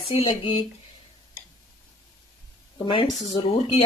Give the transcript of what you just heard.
कैसी लगी कमेंट्स ज़रूर किया।